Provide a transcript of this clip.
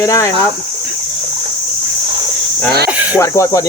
ไม่ได้ครับ ขวด